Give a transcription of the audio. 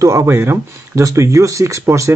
अब हेरौँ, जस्तो यो 6%